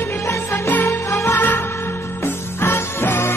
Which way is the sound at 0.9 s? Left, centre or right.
Left.